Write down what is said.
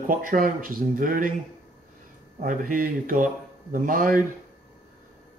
Quattro, which is inverting. Over here you've got the mode.